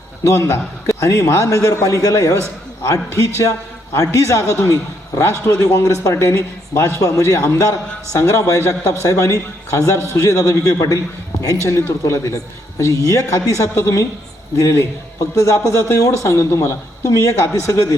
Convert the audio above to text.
दोनदा. आणि महानगरपालिकेला यावेळेस आठीच्या आठी जागा तुम्ही राष्ट्रवादी काँग्रेस पार्टी आणि भाजपा, म्हणजे आमदार संग्रामभाई जगताप साहेब आणि खासदार सुजयदादा विखे पाटील यांच्या नेतृत्वाला दिल्यात. म्हणजे एक हाती सत्ता तुम्ही दिलेले. फक्त जाता जाता एवढं सांगेन तुम्हाला, तुम्ही एक हाती सगळं दिलं.